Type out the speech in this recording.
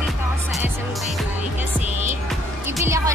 Dito ako sa SM Taytay kasi bibili ako.